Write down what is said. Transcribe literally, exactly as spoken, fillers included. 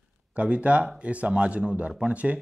કવિતા એ સમાજનું દર્પણ છે.